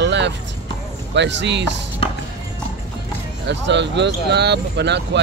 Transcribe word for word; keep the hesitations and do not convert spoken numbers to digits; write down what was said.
Left by C's. That's a good lob, but not quite.